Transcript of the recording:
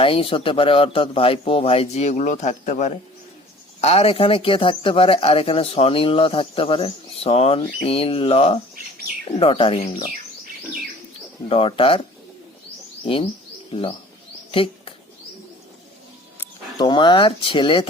Nice হতে পারে, অর্থাৎ ভাইপো, ভাইজি এগুলো থাকতে পারে। আর এখানে কে থাকতে পারে? আর এখানে সন ইন ল থাকতে পারে, son in law, daughter in law, daughter in law, ঠিক। তোমার ছেলে।